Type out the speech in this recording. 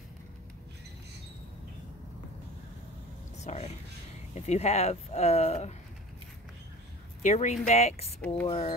Sorry. If you have earring backs or